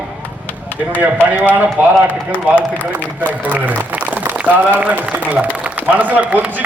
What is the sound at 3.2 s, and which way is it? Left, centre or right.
A man's voice, right.